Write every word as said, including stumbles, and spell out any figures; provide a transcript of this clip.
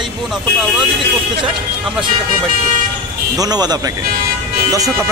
বোন অথবা ওরা যদি করতে চায়, আমরা সেটা প্রোভাইড করি। ধন্যবাদ আপনাকে। দর্শক।